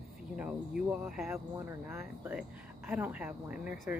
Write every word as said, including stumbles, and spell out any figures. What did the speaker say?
you know, you all have one or not, but I don't have one. There's certain